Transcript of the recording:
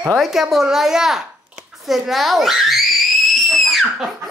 เฮ้ยแกบ่นอะไรอ่ะ เสร็จแล้ว